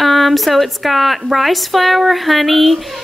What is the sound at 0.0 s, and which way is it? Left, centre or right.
A woman's voice, centre.